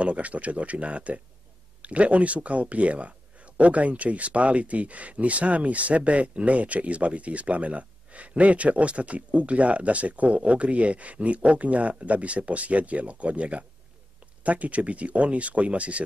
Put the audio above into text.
Onoga što će doći na te. Gle, oni su kao plijeva, oganj će ih spaliti, ni sami sebe neće izbaviti iz plamena. Neće ostati uglja da se ko ogrije, ni ognja da bi se posjedjelo kod njega. Taki će biti oni s kojima si se